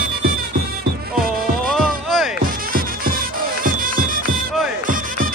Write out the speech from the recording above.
Oh, oi. Oi.